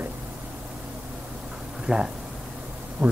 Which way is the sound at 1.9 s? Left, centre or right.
Centre.